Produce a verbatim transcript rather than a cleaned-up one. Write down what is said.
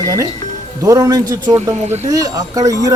కానీ దూరం నుంచి చూడటం ఒకటి, అక్కడ ఈ.